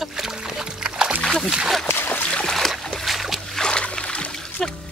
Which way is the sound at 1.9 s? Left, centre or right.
Left.